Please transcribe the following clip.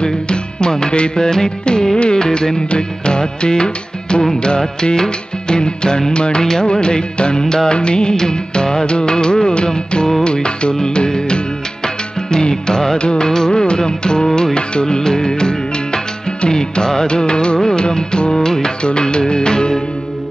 மங்கை தனை தேடுதென்று. காத்தே பூங்காத்தே என் கண்மணி அவளை கண்டால் நீயும் காதோரம் போய் சொல்லு, நீ காதோரம் போய் சொல்லு, நீ காதோரம் போய் சொல்லு.